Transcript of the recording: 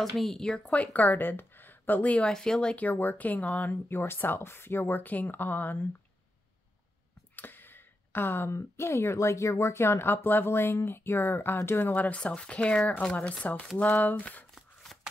Tells me you're quite guarded, but Leo, I feel like you're working on yourself. You're working on, yeah, you're working on up-leveling. You're doing a lot of self-care, a lot of self-love.